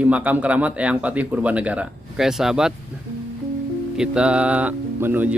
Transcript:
Makam Keramat Eyang Patih Purbanegara. Oke sahabat, kita menuju